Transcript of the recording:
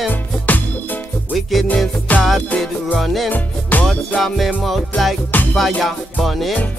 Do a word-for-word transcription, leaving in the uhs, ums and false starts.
Wickedness started running, words from me mouth like fire burning.